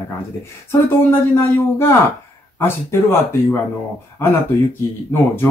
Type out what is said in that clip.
な感じで、それと同じ内容が、あ、知ってるわっていうアナと雪の女